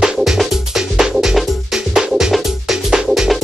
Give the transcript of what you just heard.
(no speech)